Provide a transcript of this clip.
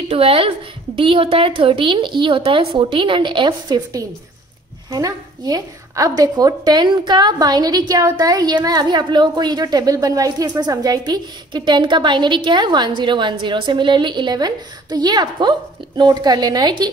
12, D होता है 13, E होता है 14 एंड F 15, है ना। ये अब देखो 10 का बाइनरी क्या होता है, ये मैं अभी आप लोगों को ये जो टेबल बनवाई थी इसमें समझाई थी कि 10 का बाइनरी क्या है 1010, सिमिलरली 11। तो ये आपको नोट कर लेना है कि।